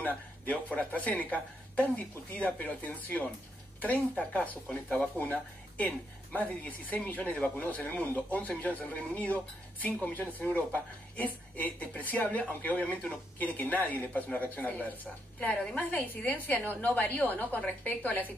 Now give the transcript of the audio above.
De Oxford AstraZeneca, tan discutida, pero atención, 30 casos con esta vacuna en más de 16 millones de vacunados en el mundo, 11 millones en Reino Unido, 5 millones en Europa, es despreciable, aunque obviamente uno quiere que nadie le pase una reacción adversa. Claro, además la incidencia no varió, ¿no?, con respecto a la situación.